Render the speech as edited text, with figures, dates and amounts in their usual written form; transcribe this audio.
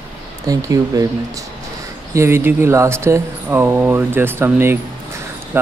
Thank you very much. ये video की last है और जस्ट हमने एक।